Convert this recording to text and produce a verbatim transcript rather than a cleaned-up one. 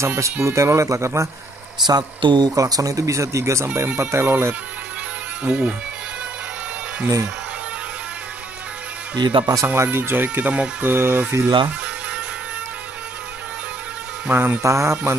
Sampai sepuluh telolet lah, karena satu klakson itu bisa tiga sampai empat telolet. Uh. Nih. Kita pasang lagi coy, kita mau ke villa. Mantap, mantap.